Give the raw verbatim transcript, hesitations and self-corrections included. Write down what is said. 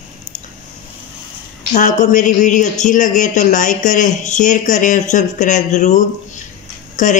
आपको मेरी वीडियो अच्छी लगे तो लाइक करें, शेयर करें और सब्सक्राइब ज़रूर करें।